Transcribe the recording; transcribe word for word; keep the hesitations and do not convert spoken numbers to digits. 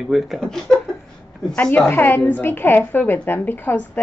Workout. And your pens, be careful with them because